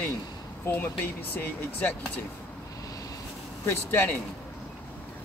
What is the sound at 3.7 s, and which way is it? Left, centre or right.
Speech, left.